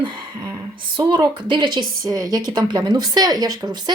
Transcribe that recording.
40, дивлячись, які там плями. Ну, все, я ж кажу, все.